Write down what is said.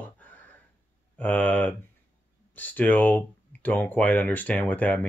Still don't quite understand what that means.